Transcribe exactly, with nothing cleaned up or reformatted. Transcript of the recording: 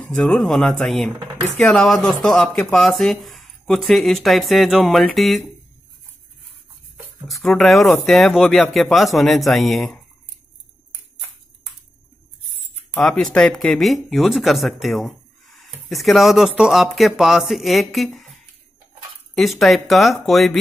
जरूर होना चाहिए। इसके अलावा दोस्तों आपके पास कुछ इस टाइप से जो multi screw driver होते हैं वो भी आपके पास होने चाहिए। आप इस टाइप के भी यूज कर सकते हो। इसके अलावा दोस्तों आपके पास एक इस टाइप का कोई भी।